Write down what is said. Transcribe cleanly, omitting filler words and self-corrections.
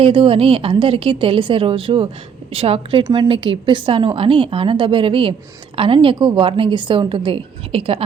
లేదు అని అందరికీ తెలిసే రోజు షాక్ ట్రీట్మెంట్ నీకు ఇప్పిస్తాను అని ఆనందభైరవి అనన్యకు వార్నింగ్ ఇస్తూ ఉంటుంది. ఇక.